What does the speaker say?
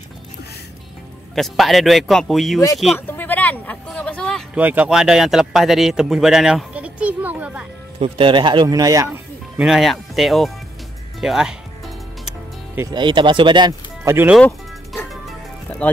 Kesepak dia dua ekor puyuh sikit. Dua ekor tembus badan. Aku dengan basuh lah. Tu ikan aku ada yang terlepas tadi tembus badan dia. Ikan kecil semua aku dapat. Tu kita rehat dulu minum air. Minum air. Teh O. Teh O. Okey, kita basuh badan. Terjun dulu. Tak.